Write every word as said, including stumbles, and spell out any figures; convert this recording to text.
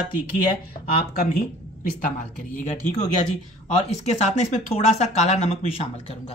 तीखी है, आप कम ही इस्तेमाल करिएगा। ठीक हो गया जी। और इसके साथ ना इसमें थोड़ा सा काला नमक भी शामिल करूंगा।